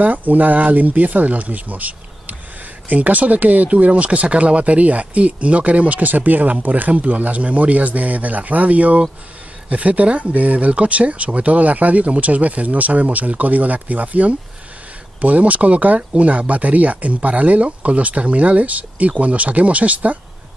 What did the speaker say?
Una limpieza de los mismos. En caso de que tuviéramos que sacar la batería y no queremos que se pierdan, por ejemplo, las memorias de la radio, etcétera, del coche, sobre todo la radio, que muchas veces no sabemos el código de activación, podemos colocar una batería en paralelo con los terminales y cuando saquemos esta,